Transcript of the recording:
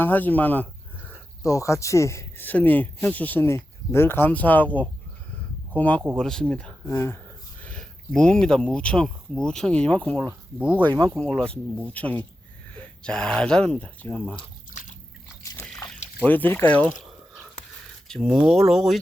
하지만은 또 같이 스님, 현수 스님 늘 감사하고 고맙고 그렇습니다. 예. 무입니다. 무청. 무청이 이만큼 무가 이만큼 올라왔습니다. 무청이. 잘 자랍니다. 지금 막. 보여드릴까요? 지금 무 올라오고.